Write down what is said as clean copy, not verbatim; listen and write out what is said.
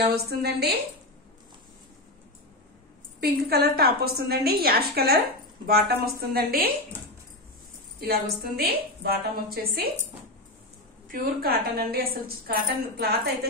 వస్తుందండి. Pink colour top వస్తుందండి. Ash colour bottom వస్తుందండి. ఇలా వస్తుంది. బాటమ్ వచ్చేసి ప్యూర్ కాటన్ అండి. అసలు కాటన్ క్లాత్ అయితే.